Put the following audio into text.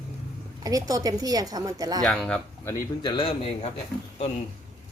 อันนี้โตเต็มที่ยังคะมอนเตล่า ยังครับ อันนี้เพิ่งจะเริ่มเองครับเนี่ยต้น